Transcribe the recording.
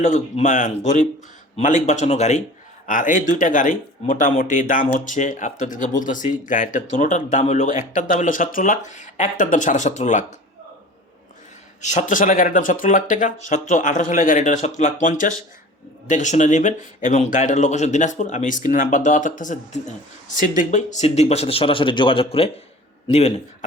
গরিব মালিক বাঁচানো গাড়ি। আর এই দুইটা গাড়ি মোটামুটি দাম হচ্ছে, আপনাদেরকে বলতেছি, গাড়িটার দোনোটার দাম হলো, একটার দাম হলো 17 লাখ, একটার দাম 17.5 লাখ। 17 সালের গাড়ির দাম 17 লাখ টাকা, 18 সালের গাড়িটার 17 লাখ 50। দেখে শুনে নেবেন। এবং গাড়িটার লোকেশন দিনাজপুর। আমি স্ক্রিনে নাম্বার দেওয়া থাকতেছে, সিদ্দিক ভাই, সিদ্দিক ভাইয়ের সাথে সরাসরি যোগাযোগ করে নেবেন।